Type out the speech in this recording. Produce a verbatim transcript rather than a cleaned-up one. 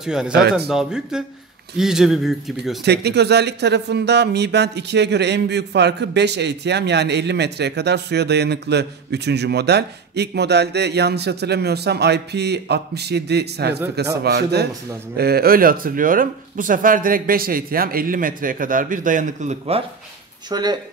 Yani zaten Evet. daha büyük de iyice bir büyük gibi gösteriyor. Teknik özellik tarafında Mi Band ikiye göre en büyük farkı beş A T M, yani elli metreye kadar suya dayanıklı üçüncü model. İlk modelde yanlış hatırlamıyorsam I P altmış yedi sertifikası vardı. Olması lazım. Ee, öyle hatırlıyorum. Bu sefer direkt beş A T M, elli metreye kadar bir dayanıklılık var. Şöyle.